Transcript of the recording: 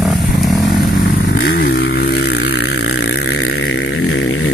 (no speech)